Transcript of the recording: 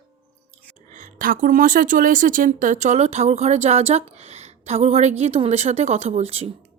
ঠাকুর মশাই চলে এসেছেন, তা চলো ঠাকুর ঘরে যাওয়া যাক। ঠাকুর ঘরে গিয়ে তোমাদের সাথে কথা বলছি।